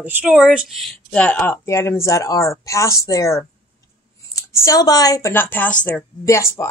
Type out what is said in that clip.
Other stores, that the items that are past their sell by, but not past their best by.